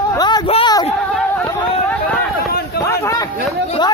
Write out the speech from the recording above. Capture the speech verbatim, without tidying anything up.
भाग भाग।